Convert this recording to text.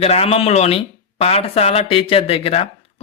గ్రామంలోని పాఠశాల టీచర్ దగ్గర.